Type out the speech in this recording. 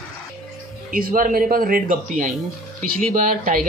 इस बार मेरे पास रेड गप्पी आई हैं, पिछली बार टाइगर।